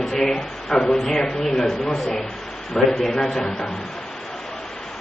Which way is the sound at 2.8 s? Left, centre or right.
Centre.